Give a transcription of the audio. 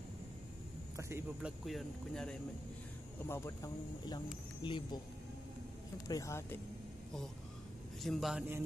Kasi iba-vlog ko yun, kunyari may umabot ng ilang libo. Siyempre hati. Oh, simbahan yan.